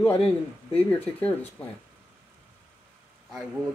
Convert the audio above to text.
I didn't even baby or take care of this plant. I will.